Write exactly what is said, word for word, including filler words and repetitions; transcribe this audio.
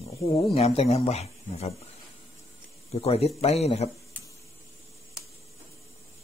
โอ้โหงามแต่งามว่ะนะครับ ค่อยๆเด็ดไปนะครับ